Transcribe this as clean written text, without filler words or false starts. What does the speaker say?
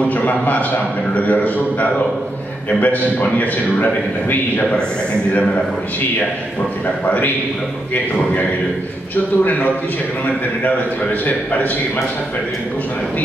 Mucho más Massa, aunque no le dio resultado, en ver si ponía celulares en las villas para que la gente llame a la policía, porque la cuadrícula, porque esto, porque aquello. Yo tuve una noticia que no me he terminado de esclarecer. Parece que Massa perdió incluso en el